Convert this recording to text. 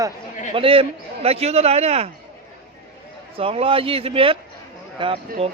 วันนี้ได้คิวเท่าไหร่เนี่ย 221 ครับผม.